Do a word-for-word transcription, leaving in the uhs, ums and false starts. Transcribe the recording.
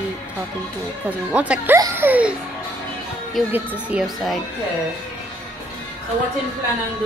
Talking to my cousin. One sec. You'll get to see outside. Okay. So what in plan on